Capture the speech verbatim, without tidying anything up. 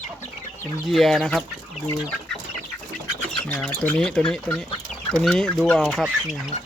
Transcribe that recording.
เป็นเยียนะครับ ดู เนี่ยตัวนี้ตัวนี้ตัวนี้ตัวนี้ดูเอาครับเนี่ยฮะ